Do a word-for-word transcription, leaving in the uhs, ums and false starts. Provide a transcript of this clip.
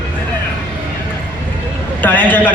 टाळ्यांच्या.